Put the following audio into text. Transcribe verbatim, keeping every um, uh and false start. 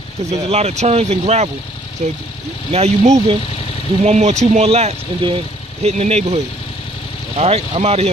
'Cause there's a lot of turns and gravel. So now you moving, do one more, two more laps, and then hitting the neighborhood. All right, I'm outta here.